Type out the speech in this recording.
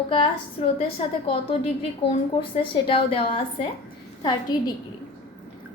নৌকা স্রোতের সাথে কত ডিগ্রি কোণ করছে সেটাও দেওয়া আছে, 30 ডিগ্রি।